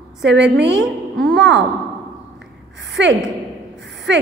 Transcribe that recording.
Say with me, mom. Fig, fig.